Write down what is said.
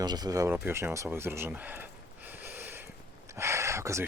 Że w Europie już nie ma słabych drużyn. Okazuje